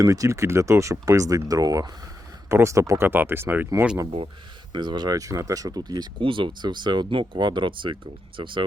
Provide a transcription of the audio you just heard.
Не тільки для того, щоб пиздить дрова. Просто покататись навіть можна, бо, незважаючи на те, що тут є кузов, це все одно квадроцикл. Це все.